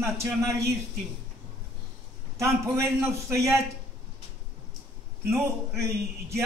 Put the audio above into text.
Націоналістів. Там повинно стояти, ну, я.